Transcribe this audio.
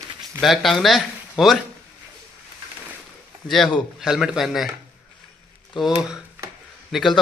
Bag टांगना है और जय हो, हेलमेट पहनना है। तो निकलता।